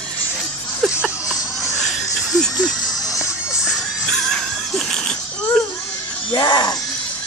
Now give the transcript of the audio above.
Yeah.